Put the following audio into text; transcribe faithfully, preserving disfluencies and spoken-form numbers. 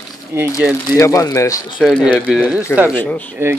İyi geldiğini Yaban mersini söyleyebiliriz. Evet, Tabii. E,